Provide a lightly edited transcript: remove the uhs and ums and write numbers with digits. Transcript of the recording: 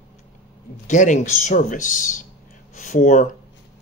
getting service for